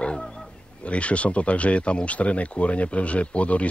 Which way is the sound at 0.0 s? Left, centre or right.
Left.